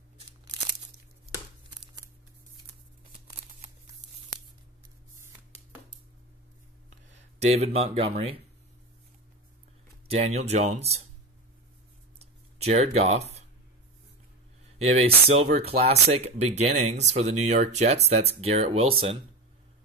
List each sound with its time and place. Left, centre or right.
7.3 s speech: right
10.0 s speech: right
12.2 s a sound: right
14.8 s speech: right